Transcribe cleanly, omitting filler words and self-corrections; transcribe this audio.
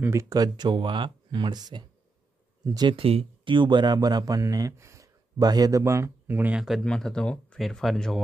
વિગત જોવા મળશે. જેથી ક્યુ બરાબર આપણને બાહ્ય દબાણ ગુણ્યા કદમાં થતો ફેરફાર જોવા.